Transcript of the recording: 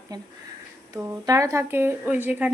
না। তো তারা থাকে ওই যেখানে।